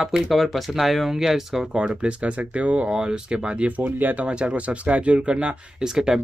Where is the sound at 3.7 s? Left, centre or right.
Right.